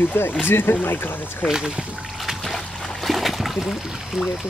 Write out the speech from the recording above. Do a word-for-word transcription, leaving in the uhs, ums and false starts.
Two things. Oh my god, that's crazy. Can you, can you get